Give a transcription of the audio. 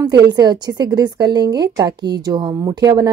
हम तेल से अच्छे से ग्रीस कर लेंगे ताकि जो हम मुठिया बना।